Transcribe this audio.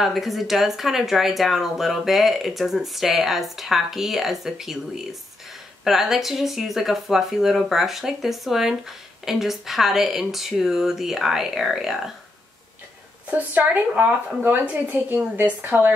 Because it does kind of dry down a little bit. It doesn't stay as tacky as the P. Louise. But I like to just use like a fluffy little brush like this one and just pat it into the eye area. So starting off, I'm going to be taking this color.